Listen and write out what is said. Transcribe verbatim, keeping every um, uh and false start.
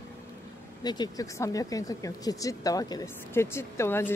で、結局さんびゃくえん課金をケチったわけです。ケチって同じ。